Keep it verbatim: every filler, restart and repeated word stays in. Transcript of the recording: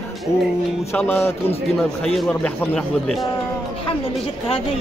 وان شاء الله تونس ديما بخير وربي يحفظنا ويحفظ البلاد. الحملة اللي جت هذه.